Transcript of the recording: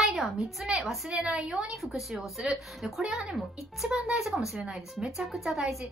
はい、では3つ目、忘れないように復習をする。で、これはね、もう一番大事かもしれないです。めちゃくちゃ大事。